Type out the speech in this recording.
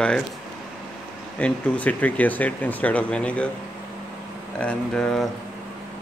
Into citric acid instead of vinegar, and.